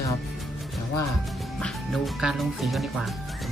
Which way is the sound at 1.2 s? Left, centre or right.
Centre.